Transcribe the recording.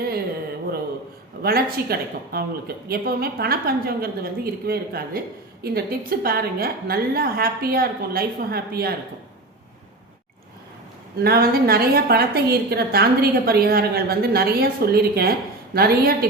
ஒரு வளர்ச்சி கிடைக்கும் அவங்களுக்கு. எப்போவுமே பணப்பஞ்சங்கிறது வந்து இருக்கவே இருக்காது. இந்த டிப்ஸு பாருங்கள், நல்லா ஹாப்பியாக இருக்கும், லைஃபும் ஹாப்பியாக இருக்கும். நான் வந்து நிறைய பணத்தை ஈர்க்கிற தாந்திரிக பரிகாரங்கள் வந்து நிறைய சொல்லியிருக்கேன். நிறைய.